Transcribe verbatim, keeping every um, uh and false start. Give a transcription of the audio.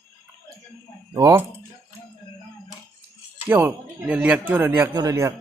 โอ้ เกี่ยวเรียกเกี่ยวเรียกเกี่ยวเรียก